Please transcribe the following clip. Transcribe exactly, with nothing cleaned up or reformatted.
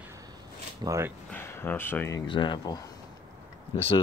Like, I'll show you an example. This is